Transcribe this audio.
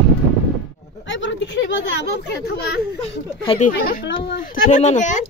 Ai boro dikhre baja abo khe thawa. Haidi. Dikhre mano.